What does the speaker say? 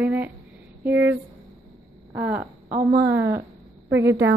It. Here's I'm gonna break it down.